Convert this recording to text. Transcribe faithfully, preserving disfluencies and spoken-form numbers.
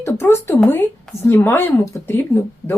То просто ми знімаємо потрібну до.